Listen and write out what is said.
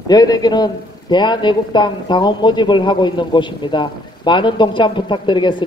여기는 대한애국당 당원 모집을 하고 있는 곳입니다. 많은 동참 부탁드리겠습니다.